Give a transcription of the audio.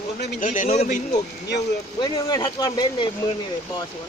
Hôm nay mình đi mình uống nhiều được. Bên người thật còn bên này mượn thì bò xuống.